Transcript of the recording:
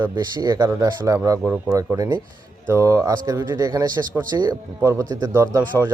বেশি, এ কারণে আসলে আমরা গরু ক্রয় করিনি। তো আজকের ভিডিওটি এখানে শেষ করছি। পরবর্তীতে দরদাম সহ।